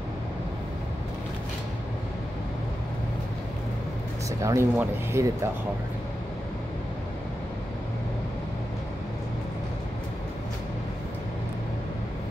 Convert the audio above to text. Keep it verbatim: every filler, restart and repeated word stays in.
It's like I don't even want to hit it that hard.